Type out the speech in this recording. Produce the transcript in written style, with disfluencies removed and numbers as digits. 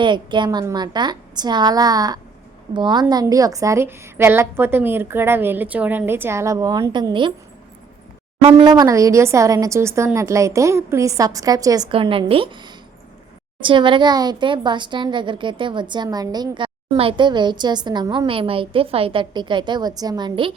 ఎక్కామన్నమాట. చాలా బాగుందండి. ఒకసారి వెళ్ళకపోతే మీరు కూడా వెళ్ళి చూడండి, చాలా బాగుంటుంది. ఖమ్మంలో మన వీడియోస్ ఎవరైనా చూస్తున్నట్లయితే ప్లీజ్ సబ్స్క్రైబ్ చేసుకోండి. చివరిగా అయితే బస్ స్టాండ్ దగ్గరికి అయితే వచ్చామండి. ఇంకా అయితే వెయిట్ చేస్తున్నాము. మేమైతే 5:30కి అయితే వచ్చామండి.